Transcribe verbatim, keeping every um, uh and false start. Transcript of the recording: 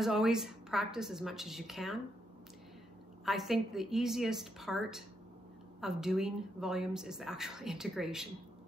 As always, practice as much as you can. I think the easiest part of doing volumes is the actual integration.